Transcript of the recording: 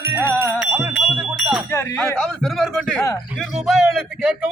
அப்படின்னு சாபத்தை கொடுத்தார். சரி. அந்த சாபத்தை பெருமாறு கொண்டு இதற்கு உபாயம் கேட்கவும்.